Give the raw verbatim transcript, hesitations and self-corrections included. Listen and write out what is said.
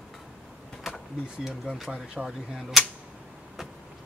B C M Gunfighter charging handle.